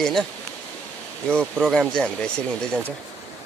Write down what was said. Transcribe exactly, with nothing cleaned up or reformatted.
होइन, यो प्रोग्राम चाहिँ हाम्रो यसरी हुँदै जान्छ।